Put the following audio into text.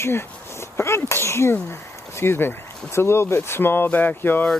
Excuse me. It's a little bit small backyard.